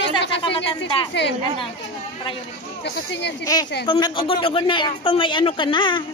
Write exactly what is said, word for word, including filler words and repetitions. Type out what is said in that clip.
Sa saka matanda, ano, priority. Sa senior citizen. Eh, kung nag-ugod-ugod na, kung may ano ka na.